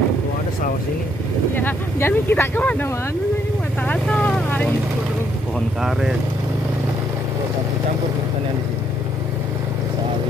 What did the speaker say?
Oh, ada sawah sini. Ya, jangan kita kemana-mana nih, matata. Pohon karet. Oh, campur-campur pertanian di sini. Sawit.